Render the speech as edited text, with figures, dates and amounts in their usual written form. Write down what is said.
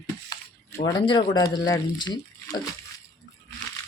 உடஞ்சிடக்கூடாதுல்ல அப்படின்ச்சு.